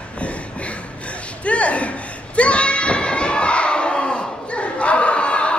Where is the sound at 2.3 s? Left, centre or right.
Left.